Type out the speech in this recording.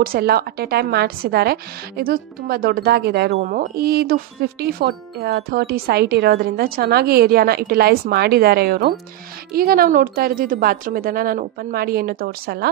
ಎಲ್ಲ at A time ಮಾಡಿಸಿದ್ದಾರೆ. ಇದು ತುಂಬ ದೊಡ್ಡದಾಗಿದೆ ರೂಮು. ಇದು 50 30 ಸೈಟ್ ಇರೋದ್ರಿಂದ ಚೆನ್ನಾಗಿ ಏರಿಯಾನ ಯುಟಿಲೈಸ್ ಮಾಡಿದ್ದಾರೆ ಇವರು. ಈಗ ನಾವು ನೋಡ್ತಾ ಇರೋದು ಇದು ಬಾತ್ರೂಮ್. ಇದನ್ನು ನಾನು ಓಪನ್ ಮಾಡಿ ಏನು ತೋರಿಸಲ್ಲ.